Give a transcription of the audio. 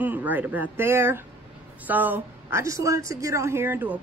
Right about there. So I just wanted to get on here and do a